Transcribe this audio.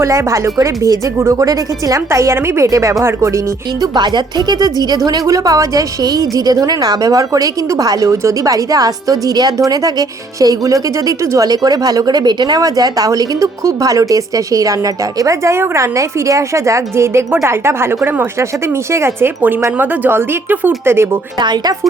খোলায় ভালো করে ভেজে গুঁড়ো করে রেখেছিলাম, তাই আর আমি বেটে ব্যবহার করিনি। কিন্তু বাজার থেকে যে জিরে ধনেগুলো পাওয়া যায় সেই জিরে ধনে না ব্যবহার করে কিন্তু ভালো। যদি বাড়িতে আস্ত জিরে আর ধনে থাকে সেইগুলোকে যদি একটু জলে করে ভালো করে বেটে নেওয়া যায় তাহলে কিন্তু খুব ভালো টেস্ট সেই রান্নাটার। এবার যাই হোক, রান্নায় ফিরে আসা যাক। যেই দেখবো ডালটা ভালো করে মশলার সাথে মিশে গেছে, পরিমাণ মতো জল দিয়ে একটু ফুটতে দেবো। ডালটা।